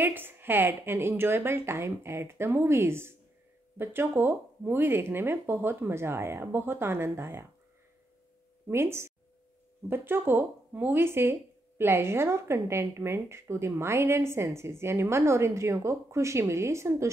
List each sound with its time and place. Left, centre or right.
0.0 s a woman's voice: right
8.6 s a woman's voice: right